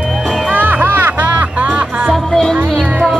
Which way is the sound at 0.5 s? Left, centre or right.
Right.